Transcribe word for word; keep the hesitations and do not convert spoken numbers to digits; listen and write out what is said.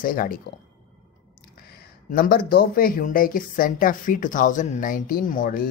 है गाड़ी को। नंबर दो पे Hyundai की Santa Fe दो हज़ार उन्नीस मॉडल।